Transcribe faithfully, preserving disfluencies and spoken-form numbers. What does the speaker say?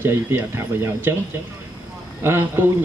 ជ័យពីអត្ថប្រយោជន៍អញ្ចឹងអឺពូ។